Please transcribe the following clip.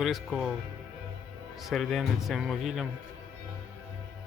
Бризкував середини цим мовілем.